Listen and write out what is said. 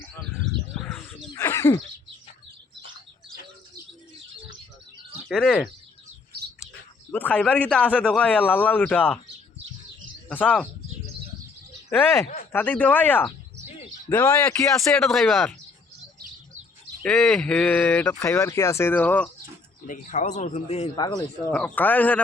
এরে, গুত খাইবার কিতা আছে দেখো, ইয়া লাল লাল গুটা। চাও। এ, তাদিক দেখো ইয়া। দেখো ইয়া কি আছে এটাত খাইবার। এ হে, এটাত খাইবার কি আছে দেখো। এটা কি খাওয়া যাবো? তুমি পাগল হইছো? খাই।